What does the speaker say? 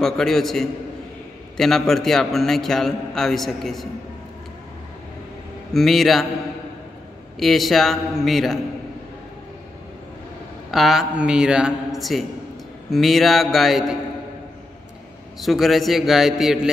પકડ્યો છે તેના પરથી આપણને ખ્યાલ આવી શકે છે. મીરા, એશા મીરા, આ મીરા છે. મીરા ગાયતી, શું કરે છે? ગાયતી એટલે.